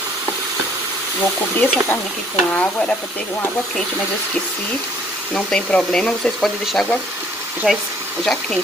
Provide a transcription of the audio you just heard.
Vou cobrir essa carne aqui com água. Era pra ter uma água quente, mas eu esqueci. Não tem problema, vocês podem deixar água já quente.